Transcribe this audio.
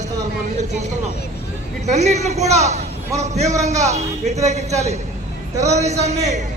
మనం చూస్తున్నాం. వీటన్నిటిని కూడా మనం తీవ్రంగా వ్యతిరేకించాలి. టెర్రరిజాన్ని.